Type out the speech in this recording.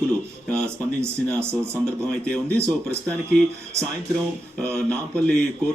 స్పందించిన సందర్భం అయితే ఉంది. సో ప్రస్తుతానికి సాయంత్రం నాంపల్లి కోర్టు.